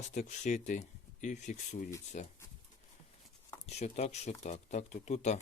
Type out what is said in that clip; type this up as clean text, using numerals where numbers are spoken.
Пластик вшитий і фіксується. Що так, що так. Так, то тут.